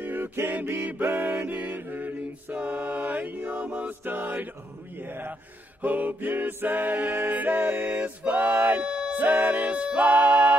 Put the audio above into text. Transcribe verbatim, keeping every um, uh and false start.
You can be burned, it hurt inside. You almost died, oh yeah. Hope you're satisfied, satisfied.